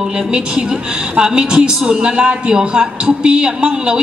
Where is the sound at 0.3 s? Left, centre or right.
Centre.